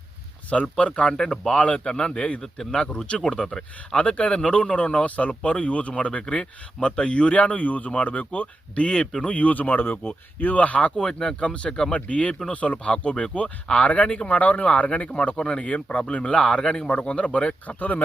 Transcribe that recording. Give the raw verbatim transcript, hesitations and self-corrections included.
Sulphur content ಭಾಳ ಐತೆ ಅನ್ನಂದೆ ಇದು ತಿನ್ನಾಕ ರುಚಿ ಕೊಡ್ತೈತೆ ರೀ. ಅದಕ್ಕೆ ಇದು ನಡುವು ನಡುವು ನಾವು ಸಲ್ಫರ್ ಯೂಸ್ ಮಾಡ್ಬೇಕು ರೀ, ಮತ್ತು ಯೂರಿಯಾನು ಯೂಸ್ ಮಾಡಬೇಕು, ಡಿ ಎ ಪಿನೂ ಯೂಸ್ ಮಾಡಬೇಕು. ಇವು ಹಾಕುವ ಹೊತ್ನ್ಯಾಗ ಕಮ್ ಸೆ come D A ಪಿನೂ ಸ್ವಲ್ಪ ಹಾಕೋಬೇಕು. ಆರ್ಗಾನಿಕ್ ಮಾಡೋರು ನೀವು ಆರ್ಗಾನಿಕ್ ಮಾಡ್ಕೊಂಡು ನನಗೇನು ಪ್ರಾಬ್ಲಮ್ ಇಲ್ಲ. ಆರ್ಗಾನಿಕ್ ಮಾಡ್ಕೊಂಡ್ರೆ ಬರೀ ಖತದ.